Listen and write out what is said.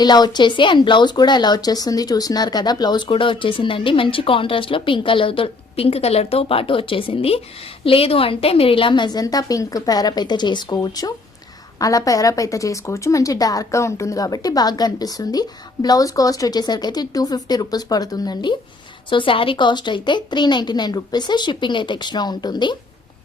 ఇలా వచ్చేసి and blouse కూడా ఇలా వచ్చేస్తుంది. చూస్తున్నారు కదా, బ్లౌజ్ కూడా వచ్చేసిందండి. మంచి కాంట్రాస్ట్లో పింక్ కలర్తో పాటు వచ్చేసింది. లేదు అంటే మీరు ఇలా magenta pink pair up అయితే చేసుకోవచ్చు. అలా పేరప్ అయితే చేసుకోవచ్చు. మంచి డార్క్గా ఉంటుంది కాబట్టి బాగా కనిపిస్తుంది. బ్లౌజ్ కాస్ట్ వచ్చేసరికి అయితే 250 రూపీస్ పడుతుందండి. సో శారీ కాస్ట్ అయితే 399 రూపీస్, షిప్పింగ్ అయితే ఎక్స్ట్రా ఉంటుంది.